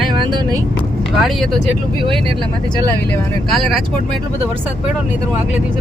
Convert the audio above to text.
કાંઈ વાંધો નહીં, વાડીએ તો જેટલું બી હોય ને એટલામાંથી ચલાવી લેવાનું. કાલે રાજકોટમાં એટલો બધો વરસાદ પડ્યો, નહીં તો હું આગલે દિવસે.